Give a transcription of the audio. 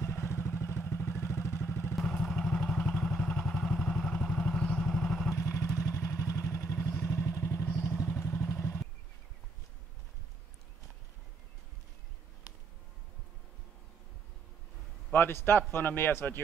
Wat is dat voor een mes wat.